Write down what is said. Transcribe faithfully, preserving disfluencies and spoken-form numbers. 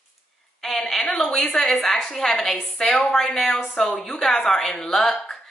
And Ana Luisa is actually having a sale right now, so you guys are in luck.